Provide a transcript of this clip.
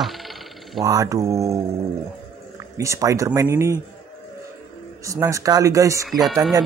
Waduh, ini Spider-Man ini senang sekali guys kelihatannya.